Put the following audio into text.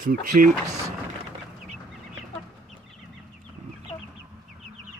Some chicks.